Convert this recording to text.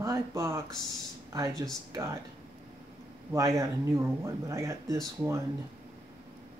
My box, I just got, well, I got a newer one, but I got this one.